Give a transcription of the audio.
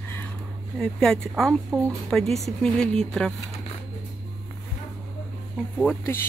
5 ампул по 10 миллилитров. Вот еще.